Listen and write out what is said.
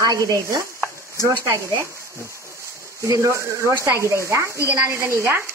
ಆಗಿದೆ, ಇದು ರೋಸ್ಟ್ ಆಗಿದೆ. ಇದು ರೋಸ್ಟ್ ಆಗಿದೆ. ಈಗ ನಾನು ಇದನ್ನೀಗ.